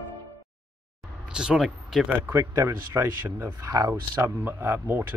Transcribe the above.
Just want to give a quick demonstration of how some mortar